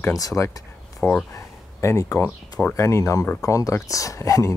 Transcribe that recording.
Can select for any number contacts, any